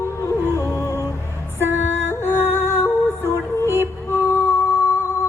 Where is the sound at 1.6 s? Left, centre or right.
Left.